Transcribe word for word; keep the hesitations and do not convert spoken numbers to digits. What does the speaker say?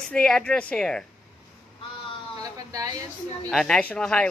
The address here? Malapandayan, Subic. Uh, National Highway.